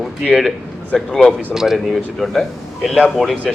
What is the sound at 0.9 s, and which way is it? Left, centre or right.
Speech, centre.